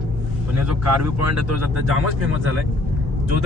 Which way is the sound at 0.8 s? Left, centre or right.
Right.